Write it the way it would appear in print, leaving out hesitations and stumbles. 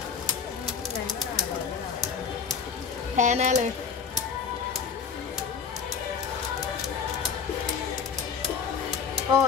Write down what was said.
แรงก็ได้เบาก็ได้ แพ้แน่เลย โอ้